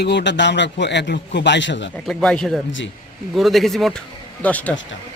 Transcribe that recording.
গরুটার দাম রাখবো 1,22,000। 1,22,000। জি। গরু দেখেছি মোট 10টা। 10টা।